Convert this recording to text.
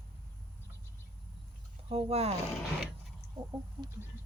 เพราะว่า โอ้โอ้โอ้